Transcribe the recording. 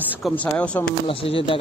Com sabeu, som la CGT.